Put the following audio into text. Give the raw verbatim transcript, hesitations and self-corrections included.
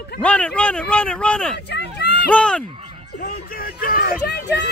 Run it, run it, run it, run it. Run!